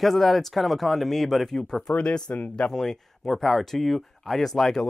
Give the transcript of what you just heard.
Because of that, it's kind of a con to me, but if you prefer this, then definitely more power to you. I just like a